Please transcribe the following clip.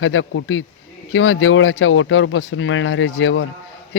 एखाद्या कुटीत किंवा देवळाच्या ओट्यावर बसून मिळणारे जेवण हे.